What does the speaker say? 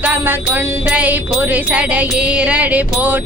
கம கொன்றை புரிசடை ஈரடி.